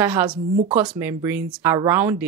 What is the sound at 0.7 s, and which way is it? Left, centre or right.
Speech, centre.